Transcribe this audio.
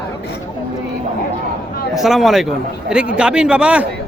আসসালামু আলাইকুম। এটা কি গাবিন বাবা?